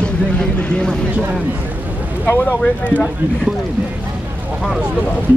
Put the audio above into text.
In the game of chance. I wanna wait. Afraid.